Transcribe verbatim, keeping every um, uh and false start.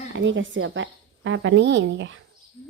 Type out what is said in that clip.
อันนี้ก็เสือปะป้าปะนี่นี่ก็